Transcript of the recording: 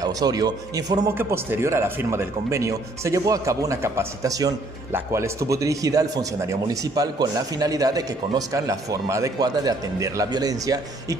Osorio informó que posterior a la firma del convenio se llevó a cabo una capacitación, la cual estuvo dirigida al funcionario municipal con la finalidad de que conozcan la forma adecuada de atender la violencia y